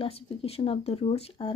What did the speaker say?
Classification of the roads are.